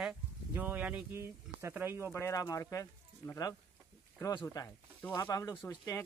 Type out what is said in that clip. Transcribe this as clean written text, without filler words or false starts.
है जो यानी कि सतरई और बड़ेरा मार्ग पे मतलब क्रॉस होता है, तो वहाँ पर हम लोग सोचते हैं।